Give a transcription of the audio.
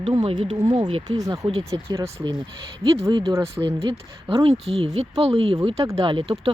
Думаю, від умов, в яких знаходяться ті рослини, від виду рослин, від ґрунтів, від поливу і так далі. Тобто.